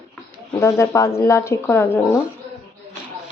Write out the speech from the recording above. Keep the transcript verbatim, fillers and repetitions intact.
দরজার পাল্লা ঠিক করার জন্য।